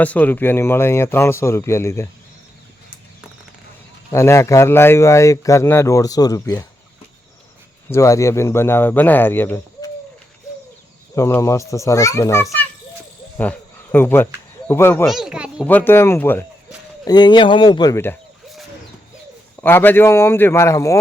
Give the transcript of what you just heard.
200 રૂપિયાની મળે, અહીંયા 300 રૂપિયા લીધા. અને આ ઘર લાવ્યું, આ એક ઘરના 150 રૂપિયા. જો આર્યાબેન બનાવે, બનાવે આર્યાબેન તો હમણાં મસ્ત સરસ બનાવશે. હા, ઉપર ઉપર ઉપર ઉપર તો એમ ઉપર, અહીંયા અહીંયા હમ ઉપર બેટા, આ બાજુ આમ આમ જોઈ મારા હમ.